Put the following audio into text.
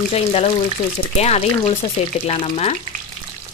கொஞ்சம் இந்த அளவு உரித்து வச்சுருக்கேன், அதையும் முழுசாக சேர்த்துக்கலாம் நம்ம.